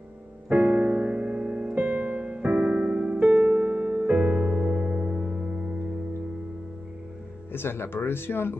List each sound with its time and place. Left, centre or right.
0.5 s music: right
1.8 s music: right; by 5.8 s centre
7.5 s speech: left